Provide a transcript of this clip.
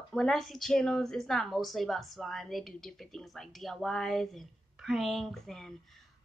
When I see channels, it's not mostly about slime. They do different things like DIYs and pranks and